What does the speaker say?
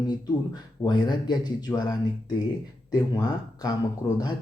अग्नीतून वैराग्याची ज्वाला निघते तेव्हा कामक्रोधात.